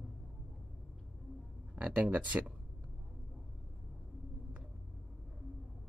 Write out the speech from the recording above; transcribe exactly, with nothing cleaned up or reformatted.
I think that's it.